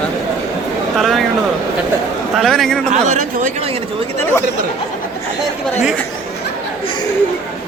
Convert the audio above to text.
തലവൻ എങ്ങനെയുണ്ടെന്ന് പറ. തലവൻ എങ്ങനെയുണ്ടെന്ന് പറ. ചോദിക്കണോ? ഇങ്ങനെ ചോദിക്കുന്നതിന് ഉത്തരം പറയും. അല്ല, എനിക്ക് പറയാം.